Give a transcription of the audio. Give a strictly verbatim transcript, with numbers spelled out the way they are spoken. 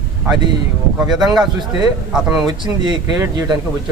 అది ఒక విధంగా చూస్తే అతను వచ్చింది క్రియేట్ చేయడానికి వచ్చాడు.